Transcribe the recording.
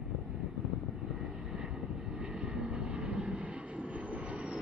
(no speech)